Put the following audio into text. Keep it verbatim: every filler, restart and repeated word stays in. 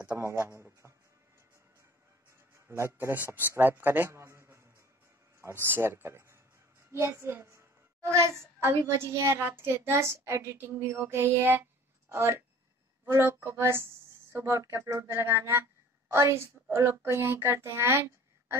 खत्म हो गया हम लोग का। लाइक करें, सब्सक्राइब करें और शेयर करें। Yes yes. तो गाइस अभी बज गए हैं रात के दस, एडिटिंग भी हो गई है और व्लॉग को बस सुबह उठ के अपलोड पे लगाना है और इस व्लॉग को यहीं करते हैं एंड।